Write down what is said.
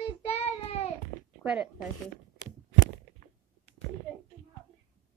Did it! Quit it, Sophie.